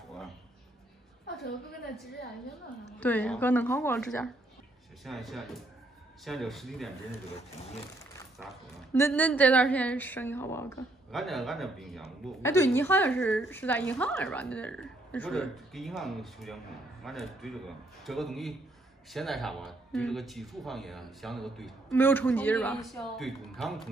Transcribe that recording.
啊，这个哥跟那指甲也弄上了。对，哥弄好过了指甲。现这个实体店真是这个经济咋说呢？恁这段时间生意好不好，哥？俺这冰箱，我。哎，对你好像是在银行是吧？你那是。我这给银行修监控，俺这对这个东西，现在啥吧？对这个基础行业，像那个对。没有冲击是吧？对工厂冲。